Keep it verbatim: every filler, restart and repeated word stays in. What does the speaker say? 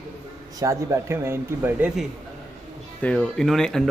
शाह जी बैठे हुए हैं, इनकी बर्थडे थी तो इन्होंने।